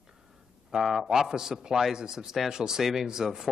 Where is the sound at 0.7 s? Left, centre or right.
Centre.